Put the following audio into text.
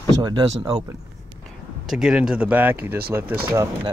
so it doesn't open. To get into the back, you just lift this up and that